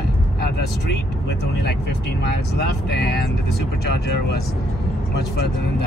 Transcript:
At a street with only like 15 miles left, and the supercharger was much further than that.